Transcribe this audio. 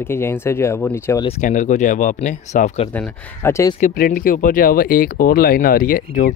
कि यहीं से जो है वो नीचे वाले स्कैनर को जो है वो आपने साफ़ कर देना है। अच्छा, इसके प्रिंट के ऊपर जो है वो एक और लाइन आ रही है जो।